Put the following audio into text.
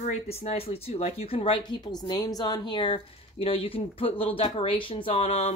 Decorate this nicely too. Like you can write people's names on here. You know, you can put little decorations on them.